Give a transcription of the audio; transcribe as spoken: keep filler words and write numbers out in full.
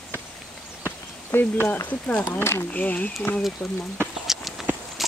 C'est bla- c'est pleureur, un gars, hein? On n'en veut pas de monde.